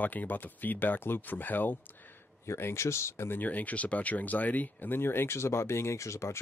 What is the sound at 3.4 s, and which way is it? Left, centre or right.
Speech, left.